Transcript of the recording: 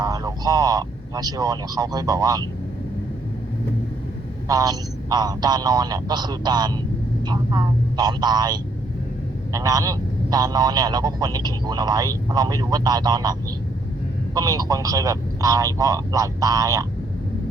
หลวงพ่อมาชิโอเนี่ยเขาเคยบอกว่า การนอนเนี่ยก็คือการ ซ้อมตาย ดังนั้นการนอนเนี่ยเราก็ควรนึกถึงบุญเอาไว้เพราะเราไม่รู้ว่าตายตอนไหน ก็มีคนเคยแบบตายเพราะไหลตายอ่ะ